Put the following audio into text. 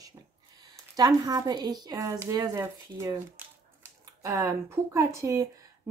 Dann habe ich sehr, sehr viel Pukka-Tee.